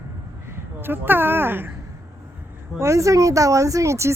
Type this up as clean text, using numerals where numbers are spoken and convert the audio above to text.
좋다. 원숭이다, 원숭이.